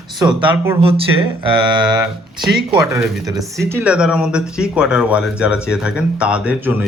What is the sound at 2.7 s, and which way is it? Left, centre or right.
Speech, centre.